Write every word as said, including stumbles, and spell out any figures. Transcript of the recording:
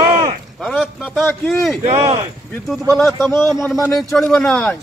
ଭାରତ ମାତା କି। ବିଦ୍ୟୁତ ବାଲା ତମ ମନମାନି ଚଳିବ ନାହିଁ।